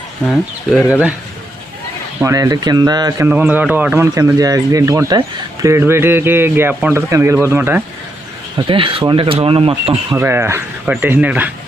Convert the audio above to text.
చూసారు కదా, మన ఏంటంటే కింద ఉంది కాబట్టి వాటర్ మన కింద జాగ్రత్తగా ఎంటుకుంటే ప్లేట్ బయటికి గ్యాప్ ఉంటుంది, కిందకి వెళ్ళిపోతుందన్నమాట. ఓకే చూడండి, ఇక్కడ చూడండి మొత్తం పట్టేసింది ఇక్కడ.